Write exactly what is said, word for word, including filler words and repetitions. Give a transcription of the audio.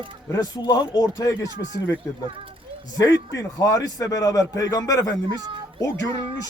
Resulullah'ın ortaya geçmesini beklediler. Zeyd bin Haris'le beraber Peygamber Efendimiz o görülmüş.